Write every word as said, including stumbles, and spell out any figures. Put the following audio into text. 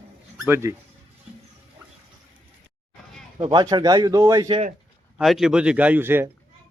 બધી. તો પાછળ ગાયું દોવાય છે. આ એટલી બધી ગાયું છે.